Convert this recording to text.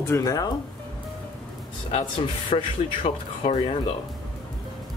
We'll do now is add some freshly chopped coriander.